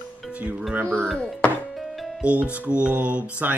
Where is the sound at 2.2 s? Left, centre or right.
Right.